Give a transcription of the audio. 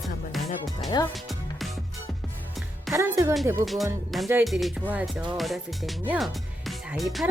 한번 나눠볼까요? 파란색은 대부분 남자아이들이 좋아하죠. 어렸을 때는요. 자, 이